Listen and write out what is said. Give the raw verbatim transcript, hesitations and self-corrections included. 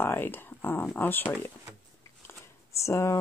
Um, I'll show you. So.